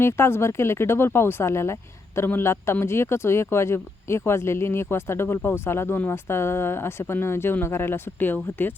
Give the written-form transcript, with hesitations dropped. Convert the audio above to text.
एक तासभर केलं की डबल पाऊस आलेला आहे. तर म्हणलं आत्ता म्हणजे एकच एक वाजलेली आणि 1 वाजता डबल पाऊस आला. 2 वाजता असे पण जेवणं करायला सुट्टी होतेच.